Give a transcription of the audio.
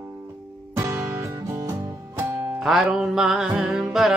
I don't mind, but